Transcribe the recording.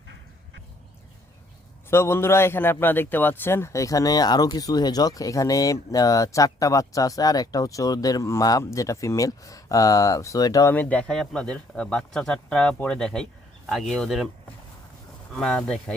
তো বন্ধুরা, এখানে আপনারা দেখতে পাচ্ছেন এখানে আরও কিছু হেজক, এখানে চারটা বাচ্চা আছে আর একটা হচ্ছে ওদের মা, যেটা ফিমেল। সো এটাও আমি দেখাই আপনাদের, বাচ্চা চারটা পরে দেখাই, আগে ওদের মা দেখাই।